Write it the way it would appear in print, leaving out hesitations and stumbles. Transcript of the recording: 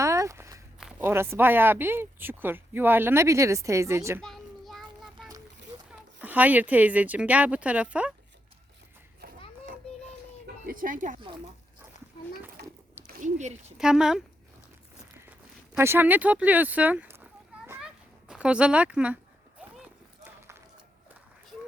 Orası bayağı bir çukur. Yuvarlanabiliriz teyzeciğim. Hayır teyzeciğim, gel bu tarafa. Geçenki ama. İn geri çık. Tamam. Paşam ne topluyorsun? Kozalak mı?